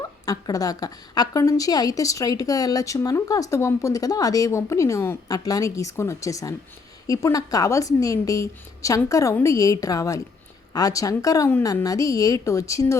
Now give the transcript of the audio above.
అక్కడ దాకా. అక్కడ నుంచి అయితే స్ట్రైట్గా వెళ్ళొచ్చు మనం, కాస్త వంపు ఉంది కదా, అదే వంపు నేను అట్లానే గీసుకొని వచ్చేసాను. ఇప్పుడు నాకు కావాల్సింది ఏంటి, చంక రౌండ్ 8 రావాలి. ఆ చంక రౌండ్ అన్నది 8 వచ్చిందో.